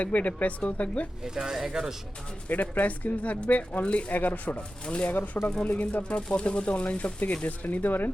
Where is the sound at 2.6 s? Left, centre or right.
Left.